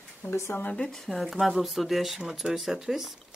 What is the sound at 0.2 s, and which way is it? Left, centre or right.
Speech, left.